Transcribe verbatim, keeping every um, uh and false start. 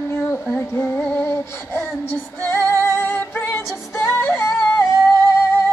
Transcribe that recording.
You again and just stay, please just stay.